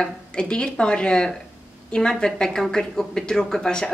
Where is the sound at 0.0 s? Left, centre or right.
Centre.